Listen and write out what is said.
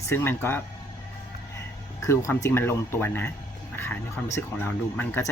ซึ่งมันก็ คือความจริงมันลงตัวนะนะคะในความรู้สึกของเราดูมันก็จะ